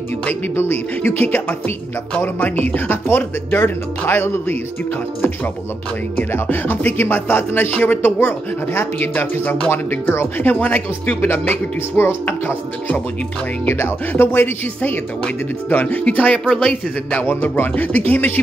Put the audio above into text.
You make me believe. You kick out my feet and I fall to my knees. I fall to the dirt in a pile of leaves. You causing the trouble, I'm playing it out. I'm thinking my thoughts and I share with the world. I'm happy enough cause I wanted a girl. And when I go stupid, I make her do swirls. I'm causing the trouble, you playing it out. The way that you say it, the way that it's done. You tie up her laces and now on the run. The game is she